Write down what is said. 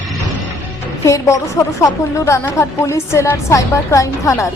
ফের বড়সড় সাফল্য রানাঘাট পুলিশ জেলার সাইবার ক্রাইম থানার।